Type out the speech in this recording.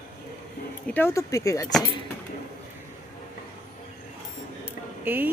এটাও তো পেকে গেছে। এই।